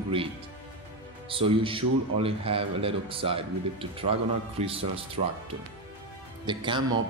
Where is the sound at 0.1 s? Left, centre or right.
Centre.